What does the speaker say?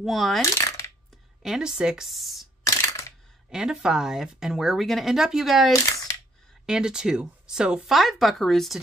1 and a 6 and a 5. And where are we going to end up, you guys? And a 2. So 5 buckaroos to